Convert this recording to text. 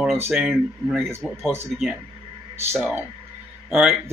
What I'm saying when I get posted again. So, all right.